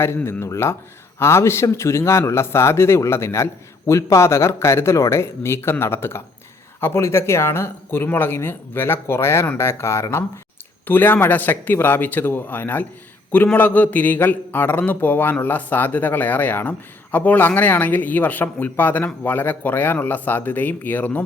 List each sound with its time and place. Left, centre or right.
0.3 s a man's voice: left; by 21.2 s centre